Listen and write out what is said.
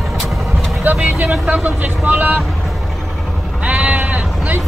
Widzowie, jedziemy w tamtą część pola. No i